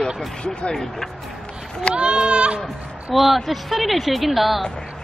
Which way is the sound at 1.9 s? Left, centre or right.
Right.